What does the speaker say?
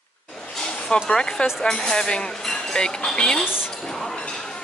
For breakfast I'm having baked beans.